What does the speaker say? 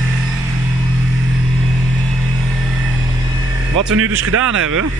Wat we nu dus gedaan hebben,